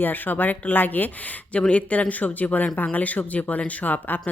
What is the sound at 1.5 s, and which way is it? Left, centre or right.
A woman's voice, left.